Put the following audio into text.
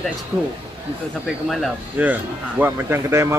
Tak cukup untuk sampai ke malam. Ya, buat macam kedai.